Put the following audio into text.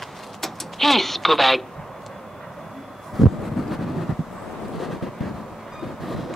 Hiss på väg.